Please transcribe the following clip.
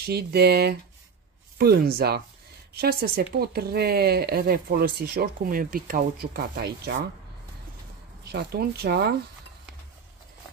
Și de pânză. Și astea se pot refolosi și oricum e un pic cauciucat aici. Și atunci.